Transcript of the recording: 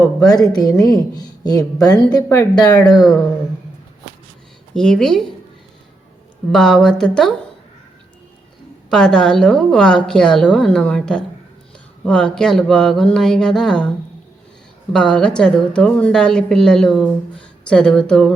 కొబ్బరి తిని ఇబ్బంది పడ్డాడు. ఇవి భావత్తుతో పదాలు, వాక్యాలు అన్నమాట. వాక్యాలు బాగున్నాయి కదా. బాగా చదువుతూ ఉండాలి పిల్లలు, చదువుతూ.